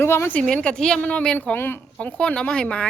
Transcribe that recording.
รือว่ามันสิเหม็นกระเทียมมันว่าเหม็นของคนเอามาให้หมา